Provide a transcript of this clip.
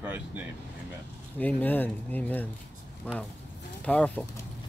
Christ's name, amen. Amen. Amen. Wow. Powerful.